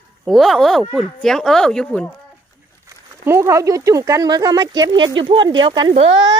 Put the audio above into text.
โอ้ โอ้ พุ่น เสียงเอออยู่พุ่น หมู่เขาอยู่จุ่มกัน เหมือนเขามาเก็บเห็ดอยู่โพนเดียวกันเบิ